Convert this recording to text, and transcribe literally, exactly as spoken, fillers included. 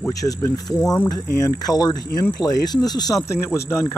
which has been formed and colored in place. And this is something that was done